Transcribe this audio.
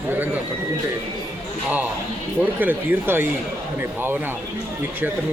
ఈ విధంగా కట్టుకుంటే ఆ కోరికలు తీరుతాయి అనే భావన ఈ క్షేత్రంలో.